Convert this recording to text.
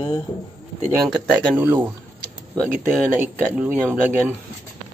Kita jangan ketatkan dulu, sebab kita nak ikat dulu yang bahagian.